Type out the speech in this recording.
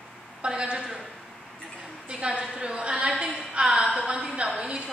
But it got you through. It got you through. And I think the one thing that we need to